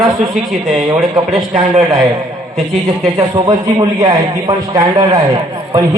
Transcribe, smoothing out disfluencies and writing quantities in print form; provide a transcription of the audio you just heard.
सुशिक्षित आहे, एवढे कपडे स्टँडर्ड आहेत, त्याच्यासोबत जी मुलगी आहे ती पण स्टँडर्ड आहे, पण ही.